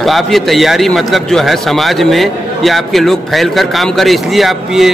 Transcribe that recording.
तो आप ये तैयारी मतलब जो है समाज में या आपके लोग फैल कर काम करें, इसलिए आप ये।